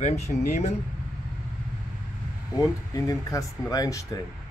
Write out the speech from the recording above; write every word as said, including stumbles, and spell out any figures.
Rähmchen nehmen und in den Kasten reinstellen.